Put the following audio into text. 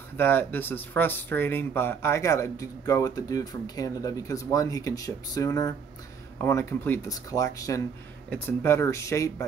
that this is frustrating, but I gotta go with the dude from Canada because one, he can ship sooner. I want to complete this collection. It's in better shape.